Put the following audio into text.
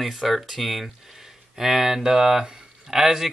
2013, and as you